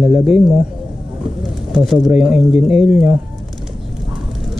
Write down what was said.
Nalagay mo. Kung sobra yung engine oil nyo.